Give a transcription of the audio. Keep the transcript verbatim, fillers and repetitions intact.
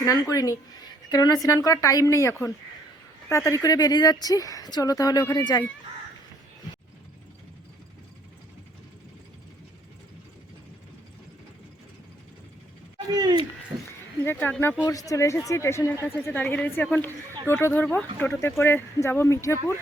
স্নান করিনি, কেননা স্নান করার টাইম নেই এখন। তাড়াতাড়ি করে বেরিয়ে যাচ্ছি, চলো তাহলে ওখানে যাই। যে গাংনাপুর চলে এসেছি, স্টেশনের কাছে এসে দাঁড়িয়ে রয়েছি। এখন টোটো ধরবো, টোটোতে করে যাব মিঠেপুর।